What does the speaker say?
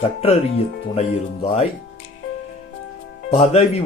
கற்றறிய துணையிருந்தாய். பதவி.